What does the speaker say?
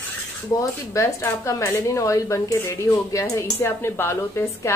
बहुत ही बेस्ट आपका melanin oil बनके रेडी हो गया है। इसे अपने बालों पे, स्कैल्प